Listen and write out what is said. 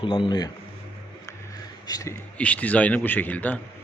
Kullanılıyor. İşte iç dizaynı bu şekilde.